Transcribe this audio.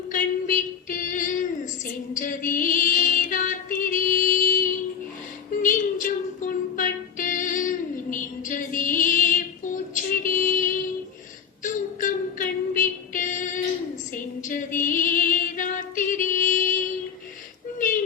கண்விட்டு சென்றதே ராத்திரி, நெஞ்சம் புண்பட்டு நின்றதே பூச்செடி. தூக்கம் கண்விட்டு சென்றதே ராத்திரி.